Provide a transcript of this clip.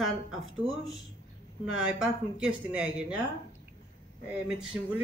Σαν αυτούς να υπάρχουν και στη νέα γενιά, με τη συμβουλή.